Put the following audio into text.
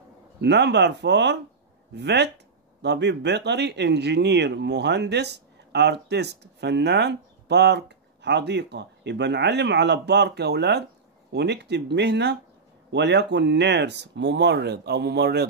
Number 4، vet طبيب بيطري، engineer مهندس، artist فنان، park حديقة. يبقى نعلم على park يا أولاد ونكتب مهنة وليكن nurse ممرض أو ممرضة.